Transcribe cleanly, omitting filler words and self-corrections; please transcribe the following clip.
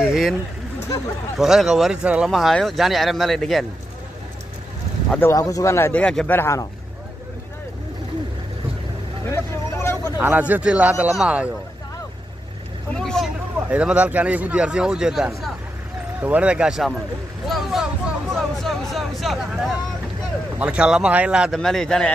Yihiin kooxda khawaarijtana lama hayo jaani cirib meelay dhigeen. Hadda waxaan ku sugannahay deegaanka Beerxaano. Canaasiirta ilaa hadda lama hayo. Ciidamada halkaan ayay ku diyaarsan waa ujeedaan gawaarida gaashaaman. Marka lama hayo ilaa hadda meel jaani.